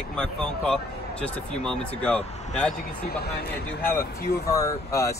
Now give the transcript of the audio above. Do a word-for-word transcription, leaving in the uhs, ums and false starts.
My phone call just a few moments ago. Now, as you can see behind me, I do have a few of our uh,